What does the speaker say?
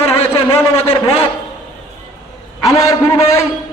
হয়েছে মৌলবাদের ভোট। আমার গুরু ভাই।